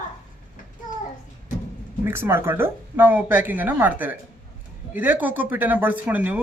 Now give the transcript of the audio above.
Mix ಮಾಡಿಕೊಂಡು ನಾವು ಪ್ಯಾಕಿಂಗನ್ನು ಮಾಡ್ತೇವೆ. ಇದೇ ಕೋಕೋಪೀಟನ್ನು ಬಳಸ್ಕೊಂಡು ನೀವು.